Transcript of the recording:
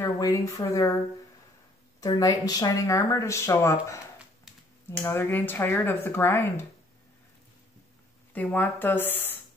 They're waiting for their knight in shining armor to show up. You know, they're getting tired of the grind. They want this.